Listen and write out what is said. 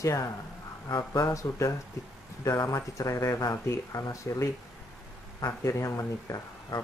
Alba sudah lama dicerai Renaldi, Anna Shirley akhirnya menikah.